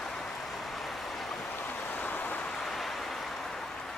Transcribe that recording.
(no speech)